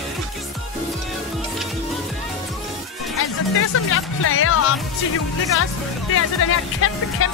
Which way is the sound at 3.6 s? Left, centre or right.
Left.